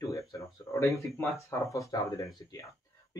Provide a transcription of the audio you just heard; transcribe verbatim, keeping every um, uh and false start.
Two epsilon zero. അവിടെ sigma surface charge ഡെൻസിറ്റിയാണ്.